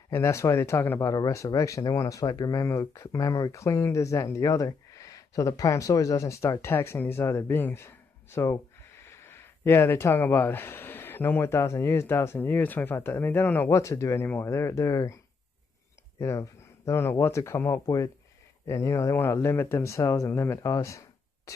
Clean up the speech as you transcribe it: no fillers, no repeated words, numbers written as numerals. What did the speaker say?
And that's why they're talking about a resurrection. They want to swipe your memory clean, this, that, and the other. So the prime source doesn't start taxing these other beings. So, yeah, they're talking about no more 1,000 years, 1,000 years, 25,000. I mean, they don't know what to do anymore. They're you know, they don't know what to come up with. And, you know, they want to limit themselves and limit us.